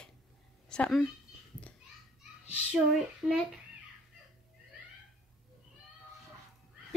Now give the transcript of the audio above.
Something? Short neck.